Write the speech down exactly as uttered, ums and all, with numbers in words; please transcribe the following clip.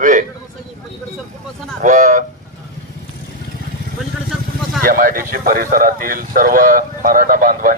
व M I D C परिसरातील सर्व मराठा बांधवांचे.